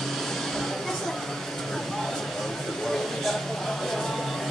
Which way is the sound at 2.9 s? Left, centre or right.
Centre.